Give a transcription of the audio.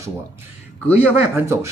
说，隔夜外盘走势。